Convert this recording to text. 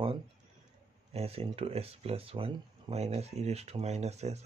S into s plus 1 minus e raised to minus s.